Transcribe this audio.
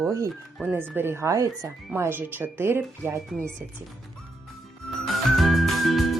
Вони зберігаються майже 4-5 місяців.